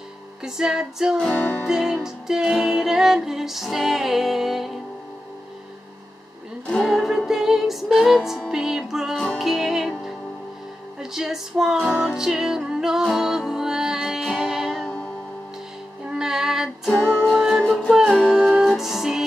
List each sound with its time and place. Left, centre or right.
0.4 s music: centre
6.7 s music: centre
9.1 s music: centre
9.4 s music: centre
16.1 s female singing: centre
17.0 s music: right
17.3 s music: centre